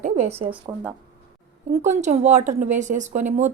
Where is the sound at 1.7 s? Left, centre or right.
Right.